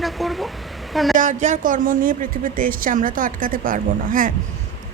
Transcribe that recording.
করবো, কারণ যার যার কর্ম নিয়ে পৃথিবীতে এসছে আমরা তো আটকাতে পারবো না। হ্যাঁ।